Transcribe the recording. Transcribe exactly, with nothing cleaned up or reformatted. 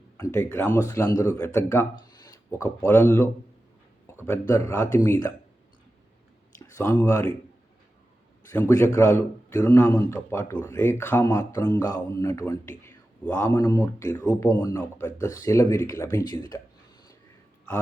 అంటే గ్రామస్తులందరూ వెతగ్గా ఒక పొలంలో ఒక పెద్ద రాతి మీద స్వామివారి శంకుచక్రాలు, తిరునామంతో పాటు రేఖామాత్రంగా ఉన్నటువంటి వామనమూర్తి రూపం ఉన్న ఒక పెద్ద శిల వీరికి లభించిందిట. ఆ.